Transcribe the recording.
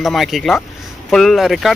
சொந்தமாக்கிக்கலாம். Full record.